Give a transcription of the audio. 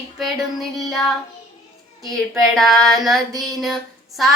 കീഴ്പ്പെടുന്നില്ല. കീഴ്പ്പെടാൻ അതിന്.